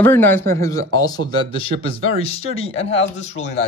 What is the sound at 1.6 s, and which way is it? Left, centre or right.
Speech, left.